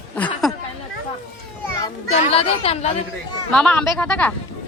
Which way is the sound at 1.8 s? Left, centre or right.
Left.